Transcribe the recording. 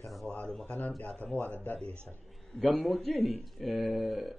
Kana hoo haaluma kanaan dhiyaatamoo waan addaa dhiyeessan? Gammoojjiin.